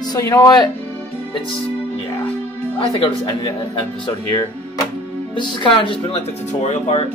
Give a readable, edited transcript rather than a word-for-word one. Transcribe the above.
So you know what? It's, yeah. I think I'll just end the episode here. This has kind of just been like the tutorial part.